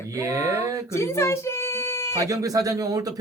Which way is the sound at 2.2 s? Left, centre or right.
Right.